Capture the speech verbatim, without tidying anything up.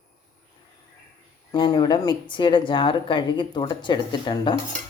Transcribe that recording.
ഞാനിവിടെ മിക്സിയുടെ ജാറ് കഴുകി തുടച്ചെടുത്തിട്ടുണ്ട്.